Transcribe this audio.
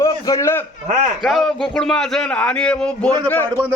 कडलं का हो गोकुळ महाजन आणि वो बोरकर.